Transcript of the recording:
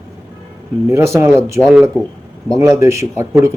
నిరసనల జ్వాలలకు Bangladesh అట్టుడుకుతోంది.